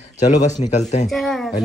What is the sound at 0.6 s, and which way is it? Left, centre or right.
Speech, left.